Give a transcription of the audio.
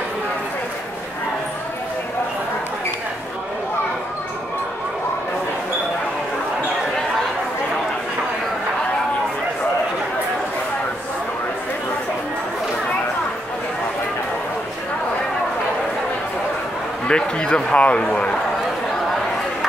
Mickey's of Hollywood.